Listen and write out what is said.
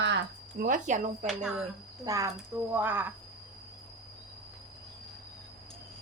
หนูก็เขียนลงไปเลยสามตัว